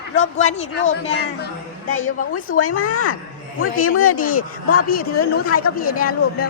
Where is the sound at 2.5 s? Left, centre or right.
Left.